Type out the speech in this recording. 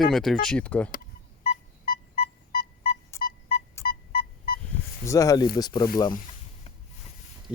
Чітко. Взагалі без проблем.